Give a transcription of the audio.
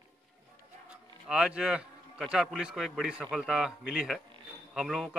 आज कचार पुलिस को एक बड़ी सफलता मिली है। हम लोगों का।